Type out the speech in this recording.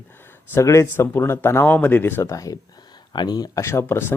सगळेच संपूर्ण तणावामध्ये दिसत आहेत आणि अशा प्रसंगी.